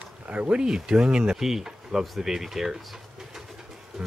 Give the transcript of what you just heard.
All right, what are you doing in the... He loves the baby carrots.